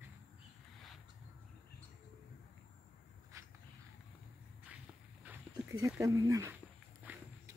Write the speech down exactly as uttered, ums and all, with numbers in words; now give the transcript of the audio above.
Aquí ya caminamos.